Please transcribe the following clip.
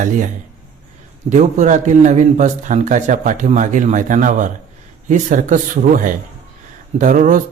झाली आहे. देवपुरातील नवीन बस स्थानकाच्या पाठीमागील मैदानावर ही सर्कस सुरू आहे. दररोज.